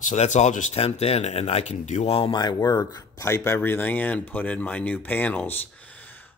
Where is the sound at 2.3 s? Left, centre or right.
Left.